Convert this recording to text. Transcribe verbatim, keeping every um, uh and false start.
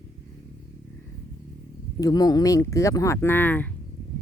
อยู่หมงเมงเกือบหอดนา